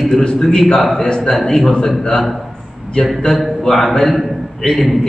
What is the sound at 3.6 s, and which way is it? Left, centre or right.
Speech, centre.